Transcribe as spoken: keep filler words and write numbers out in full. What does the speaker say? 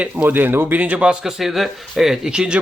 Modelinde. Bu birinci baskısıydı. Evet, ikinci.